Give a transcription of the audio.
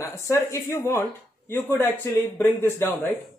Sir, if you want, you could actually bring this down, right?